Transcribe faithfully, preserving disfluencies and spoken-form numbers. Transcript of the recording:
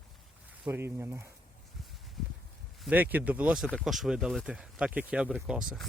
Порівняно. Деякі довелося також видалити, так як і абрикоси.